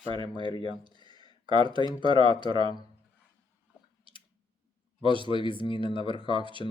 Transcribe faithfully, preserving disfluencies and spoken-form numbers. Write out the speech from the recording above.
Перемир'я. Карта імператора. Важливі зміни на верхах.